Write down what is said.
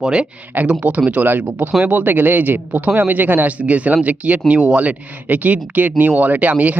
পরে একদম প্রথমে চলে আসবো। প্রথমে বলতে গেলে এই যে প্রথমে আমি যেখানে গিয়েছিলাম যে create new wallet, এই ক্রিয়েট নিউ ওয়ালেটে আমি।